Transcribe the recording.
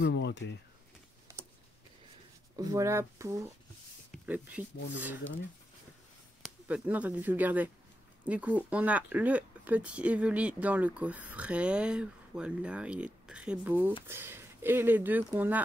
Voilà pour le petit. Bon, le dernier. Non, t'as dit que tu le gardais. Du coup, on a le petit Eveli dans le coffret. Voilà, il est très beau. Et les deux qu'on a.